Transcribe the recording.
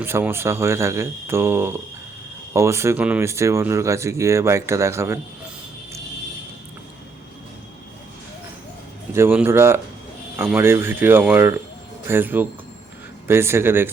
সমস্যা হয়ে থাকে, তো অবশ্যই কোনো মিস্ত্রি বন্ধুর কাছে গিয়ে বাইকটা দেখাবেন। যে বন্ধুরা আমার এই ভিডিও আমার ফেসবুক পেজ থেকে।